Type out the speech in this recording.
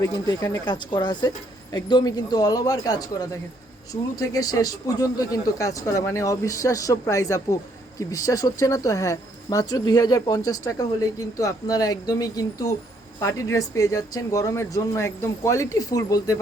কিন্তু এখানে কাজ করা আছে, একদমই কিন্তু অল ওভার কাজ করা। দেখেন শুরু থেকে শেষ পর্যন্ত কিন্তু কাজ করা, মানে অবিশ্বাস্য প্রাইস আপু, কি বিশ্বাস হচ্ছে না তো? হ্যাঁ, মাত্র 2050 টাকা হলেই কিন্তু আপনারা একদমই কিন্তু পার্টি ড্রেস পেয়ে যাচ্ছেন গরমের জন্য, একদম কোয়ালিটি ফুল বলতে।